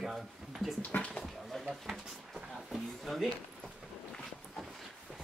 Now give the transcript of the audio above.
Go. Just go. After you. Nick.